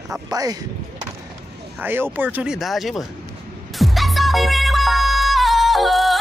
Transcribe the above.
Rapaz, aí é oportunidade, hein, mano.